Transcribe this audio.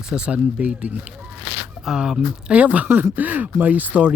Sa sunbathing. I have my story.